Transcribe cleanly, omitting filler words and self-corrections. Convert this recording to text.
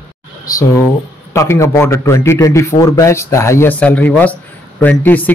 So talking about the 2024 batch, the highest salary was 26.